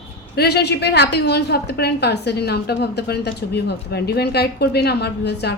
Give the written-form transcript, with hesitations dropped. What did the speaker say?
রিলেশনশিপের happy moments ভাবতে পারেন, পার্সনের নামটা ভাবতে পারেন, তার ছবিও ভাবতে পারেন। ডিভাইন গাইড করবেন আমার ভিউয়ার্স যার।